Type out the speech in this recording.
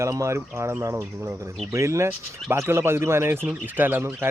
മലയാളന്മാരും ആണെന്നാണോ നിങ്ങൾ നോക്കുന്നത്? ഹുബൈലിനെ ബാക്കിയുള്ള പകുതി മാനേജേഴ്സിനും ഇഷ്ടമല്ലെന്നും.